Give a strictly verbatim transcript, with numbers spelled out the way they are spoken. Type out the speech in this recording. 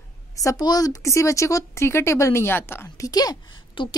Suppose किसी बच्चे को थ्री का टेबल नहीं आता, ठीक है, तो क्या।